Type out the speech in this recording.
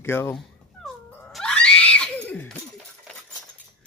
Go.